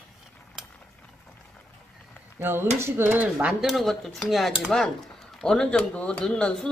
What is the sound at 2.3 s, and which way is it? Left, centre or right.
Speech, right.